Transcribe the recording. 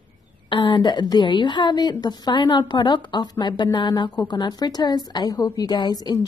And there you have it, the final product of my banana coconut fritters. I hope you guys enjoy.